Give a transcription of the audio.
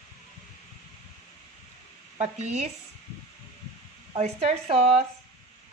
Patis, oyster sauce,